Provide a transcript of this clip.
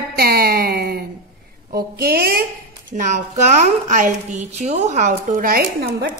10. Okay, now come, I'll teach you how to write number